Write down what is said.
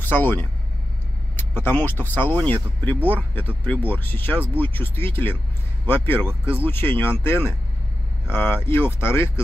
В салоне? Потому что в салоне этот прибор сейчас будет чувствителен, во-первых, к излучению антенны, и, во-вторых, к